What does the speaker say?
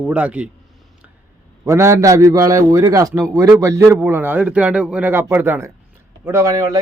ചൂടാക്കി. പൊന്നാരന്റെ അഭിപാളെ ഒരു കഷ്ണം, ഒരു വലിയൊരു പൂളാണ്, അത് എടുത്തുകൊണ്ട് പിന്നെ കപ്പെടുത്താണ്. ഇവിടെ കാണിയുള്ള.